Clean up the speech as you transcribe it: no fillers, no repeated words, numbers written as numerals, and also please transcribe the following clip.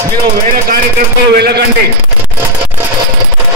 మీరు వేరే కార్యకర్తలు వెళ్ళకండి.